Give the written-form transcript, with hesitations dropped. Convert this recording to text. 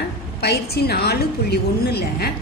பயிற்சி 4.1ல்.